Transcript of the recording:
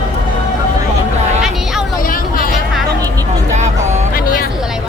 อันนี้เอาลงนิดนึงได้ไหมคะ ลงอีกนิดนึง จ้าพอ อันนี้สื่ออะไรวะ